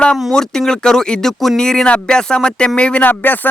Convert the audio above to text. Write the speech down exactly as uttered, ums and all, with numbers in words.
ಮೂರ್ ತಿಂಗಳ ಕರು. ಇದಕ್ಕೂ ನೀರಿನ ಅಭ್ಯಾಸ ಮತ್ತೆ ಮೇವಿನ ಅಭ್ಯಾಸ.